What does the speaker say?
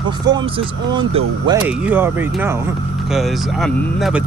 Performance is on the way. You already know, because I'm never.